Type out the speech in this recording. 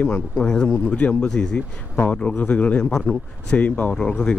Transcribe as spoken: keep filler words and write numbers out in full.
ആണ്. അതായത് മുന്നൂറ്റി അമ്പത് C C power torque figure ഞാൻ പറഞ്ഞു, same power torque figure.